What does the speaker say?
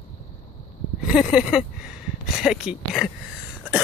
Gekkie.